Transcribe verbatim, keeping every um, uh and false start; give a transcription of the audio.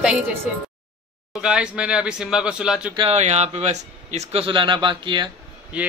जैसे। तो गाइस मैंने अभी सिम्बा को सुला चुका है और यहाँ पे बस इसको सुलाना बाकी है। ये।